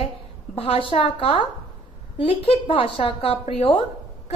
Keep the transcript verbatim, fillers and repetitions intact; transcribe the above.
भाषा का, लिखित भाषा का प्रयोग।